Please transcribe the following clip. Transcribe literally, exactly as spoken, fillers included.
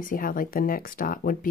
You see how like the next dot would be